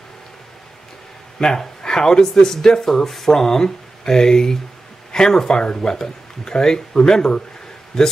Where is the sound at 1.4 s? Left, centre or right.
Left.